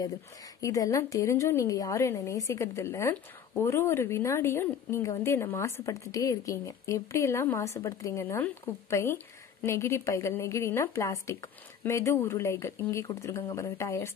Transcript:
இதெல்லாம் தெரிஞ்சும் நீங்கள் யாரும் என்னை நேசிக்கிறது இல்லை. ஒரு ஒரு வினாடியும் நீங்கள் வந்து என்னை மாசுபடுத்திட்டே இருக்கீங்க. எப்படியெல்லாம் மாசுபடுத்துறீங்கன்னா, குப்பை, நெகிழி பைகள், நெகிழினா பிளாஸ்டிக், மெது உருளைகள், இங்கே கொடுத்துருக்காங்க பாருங்க டயர்ஸ்.